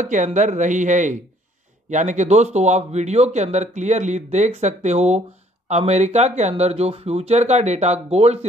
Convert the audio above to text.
के अंदर रही है। यानी कि दोस्तों आप वीडियो के अंदर क्लियरली देख सकते हो अमेरिका के अंदर जो फ्यूचर का डेटा गोल्ड।